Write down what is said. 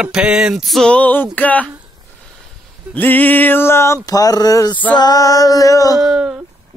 Pensoka lilam parsalyo.